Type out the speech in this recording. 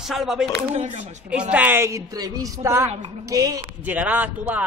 Salva Deluxe esta entrevista que llegará a toda.